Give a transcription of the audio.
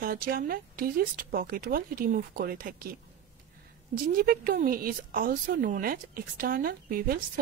সাহায্যে আমরা diseased pocket ওয়াল remove করে থাকি। Gingivectomy is also known as external bevel.